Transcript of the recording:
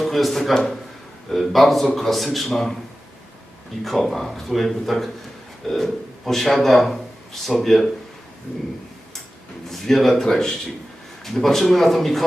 Jest taka bardzo klasyczna ikona, która jakby tak posiada w sobie wiele treści. Gdy patrzymy na tą ikonę,